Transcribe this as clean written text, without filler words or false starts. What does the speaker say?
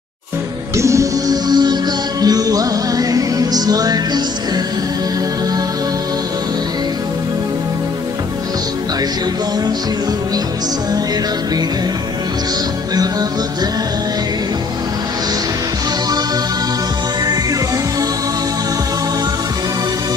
You've got blue eyes like the sky. I feel but I feel inside of me that will never die.